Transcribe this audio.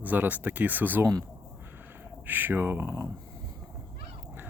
Зараз такий сезон, що.